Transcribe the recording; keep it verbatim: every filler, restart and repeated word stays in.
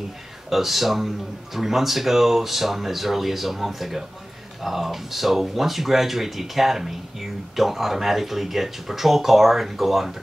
Uh, some three months ago, some as early as a month ago. Um, so once you graduate the academy, you don't automatically get your patrol car and go out and